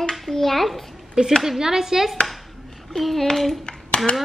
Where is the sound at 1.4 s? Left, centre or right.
Centre.